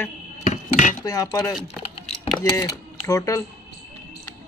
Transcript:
दोस्तों यहाँ पर ये थ्रोटल।